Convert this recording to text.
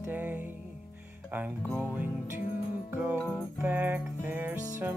Day. I'm going to go back there some.